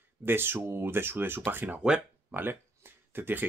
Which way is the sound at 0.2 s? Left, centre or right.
Right.